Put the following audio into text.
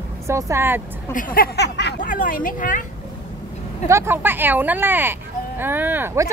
So sad. อร่อยไหมคะ ก็ของป้าแอวนั่นแหละ ไว้